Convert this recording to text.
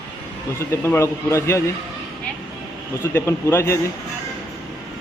253 બાળકો પૂરા થયા છે. 253 પૂરા થયા છે.